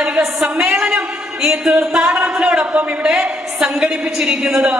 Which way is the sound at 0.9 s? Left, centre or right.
Centre.